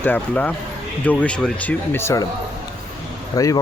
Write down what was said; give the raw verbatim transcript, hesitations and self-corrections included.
ते आपला जोगेश्वरीची मिसळ. रवी.